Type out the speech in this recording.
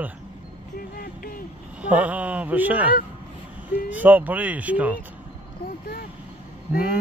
Ha, ha, përshe. Sa brishkat.